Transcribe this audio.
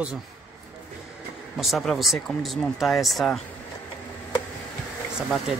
Vou mostrar para você como desmontar essa bateria.